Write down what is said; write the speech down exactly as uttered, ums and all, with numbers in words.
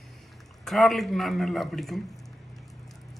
Garlic நான் நல்லா பிடிக்கும்.